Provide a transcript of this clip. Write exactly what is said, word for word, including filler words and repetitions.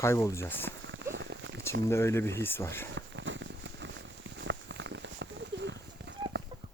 Kaybolacağız. İçimde öyle bir his var.